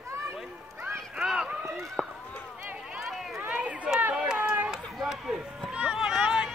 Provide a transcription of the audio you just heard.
Nice job, Got this. Come on, Hut.